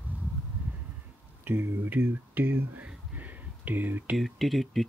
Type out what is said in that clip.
Do do do do do do do do.